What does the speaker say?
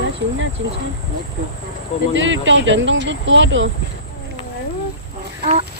Chính là chính xác. Tôi cho chuẩn đông tốt tốt rồi.